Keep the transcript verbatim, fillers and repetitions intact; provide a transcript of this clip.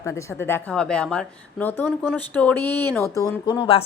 আপনাদের সাথে দেখা হবে আমার নতুন কোনো স্টোরি, নতুন কোনো।